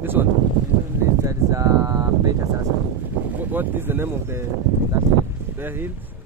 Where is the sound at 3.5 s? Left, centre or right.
Right.